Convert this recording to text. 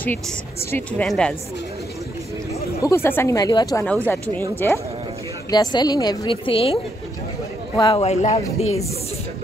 Street vendors. Huku sasa ni mahali watu wanauza tu nje. They are selling everything. Wow, I love this.